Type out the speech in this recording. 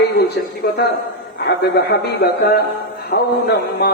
বলছেন কি কথা? হাবিবা হাবিবাকা হাউনাম্মা।